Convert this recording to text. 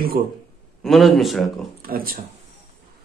को? मनोज मिश्रा को। अच्छा।